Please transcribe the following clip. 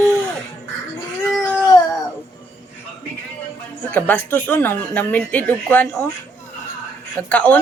Kabastos oh, nang mintid og kuan oh. Nagkaon.